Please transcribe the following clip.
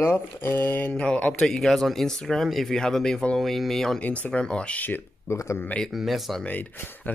Up, and I'll update you guys on Instagram if you haven't been following me on Instagram. Oh shit, look at the mess I made.